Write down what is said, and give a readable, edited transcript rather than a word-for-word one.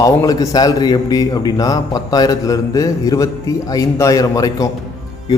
அவங்களுக்கு சேலரி எப்படி அப்படின்னா 10,000த்துலேருந்து 25,000 வரைக்கும்.